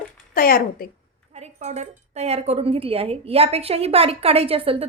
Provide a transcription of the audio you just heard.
तयार होते. खारीक पावडर तयार करून घेतली आहे. यापेक्षाही बारीक काढायची असेल तर.